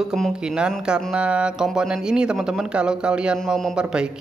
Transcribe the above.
Kemungkinan karena komponen ini teman-teman, kalau kalian mau memperbaiki.